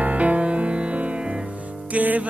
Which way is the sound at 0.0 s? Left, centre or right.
Right.